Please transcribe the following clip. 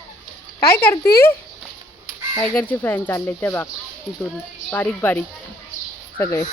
काय करती? टायगरचे फॅन चालले त्या बाग तिथून बारीक बारीक सगळे.